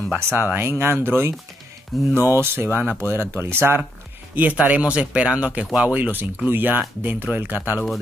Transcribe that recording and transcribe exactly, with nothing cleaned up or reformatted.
Basada en Android no se van a poder actualizar y estaremos esperando a que Huawei los incluya dentro del catálogo.